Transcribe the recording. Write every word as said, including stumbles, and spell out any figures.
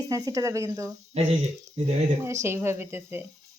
সিটে যাবে কিন্তু। এই যে, এই যে, এই দেখো, এই দেখো। সেই ভয় পেতেছে।